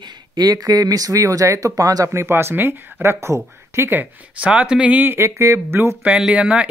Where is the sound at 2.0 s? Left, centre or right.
Right.